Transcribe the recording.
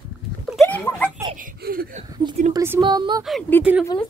Pagdali, pagdali! Dito na pala si Mama. Dito na pala.